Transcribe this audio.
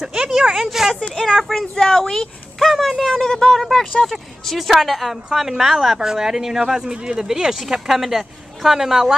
So if you are interested in our friend Zoe, come on down to the Baldwin Park Shelter. She was trying to climb in my lap earlier. I didn't even know if I was going to do the video. She kept coming to climb in my lap.